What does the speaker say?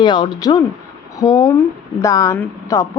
Arjun, home, দান, তপস্যা।